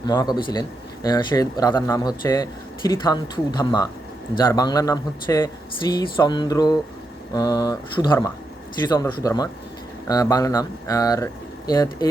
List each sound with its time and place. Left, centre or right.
0.0 s a man's voice: centre